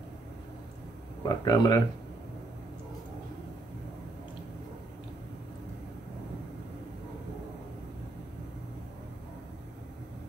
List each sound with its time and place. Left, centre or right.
1.2 s speech: centre